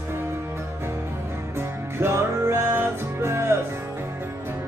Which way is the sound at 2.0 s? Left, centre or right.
Right.